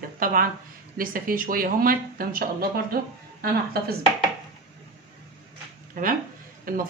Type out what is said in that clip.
طبعا لسه فيه شوية هما ده ان شاء الله برضو أنا هحتفظ بيه. تمام.